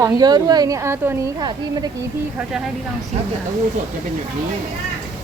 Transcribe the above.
ของเยอะด้วยเนี่ยตัวนี้ค่ะ ที่เมื่อกี้พี่เขาจะให้พี่ลองชิม ถ้าเกิดเต้าหู้สดจะเป็นแบบนี้